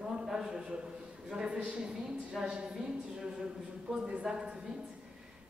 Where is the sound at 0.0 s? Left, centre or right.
Centre.